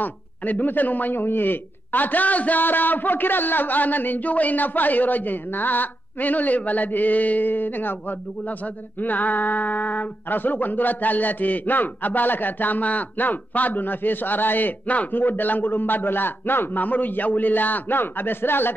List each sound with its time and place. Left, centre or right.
0.0 s speech: left
9.0 s speech: left